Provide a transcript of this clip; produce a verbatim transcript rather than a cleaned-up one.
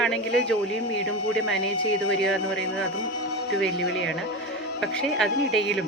ആണെങ്കിൽ ജോലിയും വീടും കൂടി മാനേജ് ചെയ്ത് വരിക എന്ന് പറയുന്നത് അതും ഒരു വെല്ലുവിളിയാണ്. പക്ഷേ അതിനിടയിലും.